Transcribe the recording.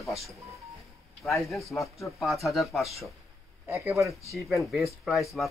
500 করে price range মাত্র 5500, একেবারে chip and best price.